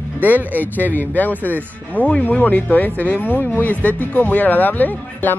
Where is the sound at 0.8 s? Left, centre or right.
Left.